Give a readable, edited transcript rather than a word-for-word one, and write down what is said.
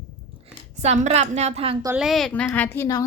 สำหรับแนวทางตัวเลขนะคะที่น้อง